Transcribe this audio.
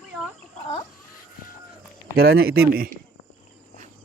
Kailangan niya itim eh.